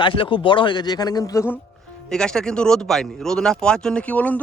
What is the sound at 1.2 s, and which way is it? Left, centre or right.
Speech, left.